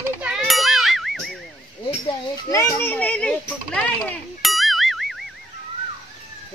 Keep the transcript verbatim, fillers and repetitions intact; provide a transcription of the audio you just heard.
एक द्या, एक. नाही नाही नाही नाही नाही.